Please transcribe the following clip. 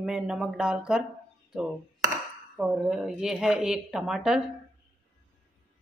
में नमक डालकर। तो और ये है एक टमाटर।